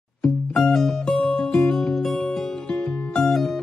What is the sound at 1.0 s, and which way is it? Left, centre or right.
Music, left.